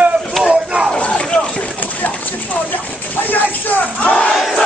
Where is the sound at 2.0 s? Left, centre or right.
Left.